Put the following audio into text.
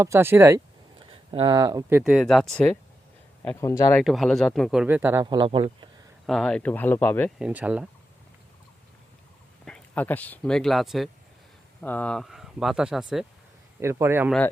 সব চাষিরাই পেতে যাচ্ছে। এখন যারা একটু ভালো যত্ন করবে তারা ফলাফল একটু ভালো পাবে ইনশাল্লাহ। আকাশ মেঘলা আছে, বাতাস আছে। এরপরে আমরা